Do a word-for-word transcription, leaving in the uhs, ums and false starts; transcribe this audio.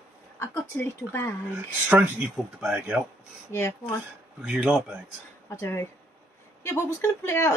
I've got a little bag. Strange that you pulled the bag out. Yeah, why? Because you like bags. I do. Yeah, but I was going to pull it out.